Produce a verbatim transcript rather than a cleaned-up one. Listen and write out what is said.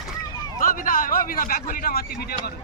ও বিদা, ও বিদা, ব্যাগ ভলিটা মারতি, ভিডিও করো।